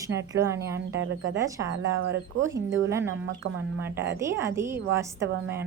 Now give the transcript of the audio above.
అని అంటారు కదా, చాలా వరకు హిందువుల నమ్మకం అన్నమాట. అది వాస్తవమే.